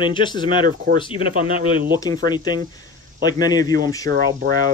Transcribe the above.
And just as a matter of course, even if I'm not really looking for anything, like many of you, I'm sure I'll browse.